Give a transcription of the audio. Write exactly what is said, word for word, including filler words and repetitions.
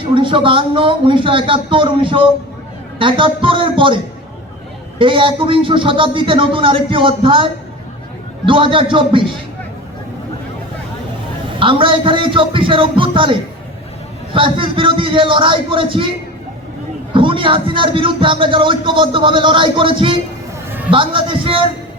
উনিশশো বাহান্ন, উনিশশো একাত্তর, উনিশশো একাত্তরের পরে এই একবিংশ শতাব্দীতে নতুন আরেকটি অধ্যায় দু হাজার চব্বিশ। আমরা এখানে এই চব্বিশের অভ্যুত্থানে ফ্যাসিস্ট বিরোধী যে লড়াই করেছি, খুনি হাসিনার বিরুদ্ধে আমরা যারা ঐক্যবদ্ধভাবে লড়াই করেছি, বাংলাদেশের।